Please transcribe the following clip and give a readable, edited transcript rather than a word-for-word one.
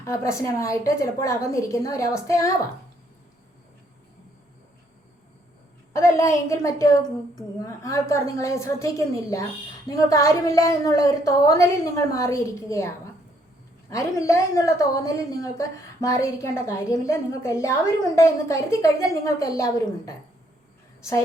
പ്രശ്നമായിട്ട് ചിലപ്പോൾ അകന്നിരിക്കുന്ന ഒരവസ്ഥയാവാം. അതല്ല എങ്കിൽ മറ്റ് ആൾക്കാർ നിങ്ങളെ ശ്രദ്ധിക്കുന്നില്ല, നിങ്ങൾക്ക് ആരുമില്ല എന്നുള്ള ഒരു തോന്നലിൽ നിങ്ങൾ മാറിയിരിക്കുകയാവാം. ആരുമില്ല എന്നുള്ള തോന്നലിൽ നിങ്ങൾക്ക് മാറിയിരിക്കേണ്ട കാര്യമില്ല. നിങ്ങൾക്ക് എല്ലാവരും ഉണ്ട് എന്ന് കരുതി കഴിഞ്ഞാൽ നിങ്ങൾക്ക് എല്ലാവരും ഉണ്ട്.